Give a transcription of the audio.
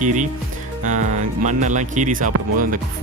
கீறி மண்ணெல்லாம் கீறி சாப்பிடும்போது அந்த